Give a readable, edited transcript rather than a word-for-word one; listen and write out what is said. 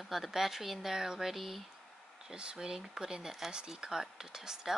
I've got the battery in there already, just waiting to put in the SD card to test it out.